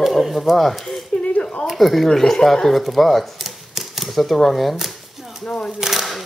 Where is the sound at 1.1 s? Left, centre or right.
Left.